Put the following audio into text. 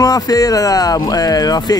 Uma feira, uma